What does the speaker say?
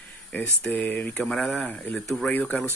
Mi camarada, el de Tu Radio, Carlos.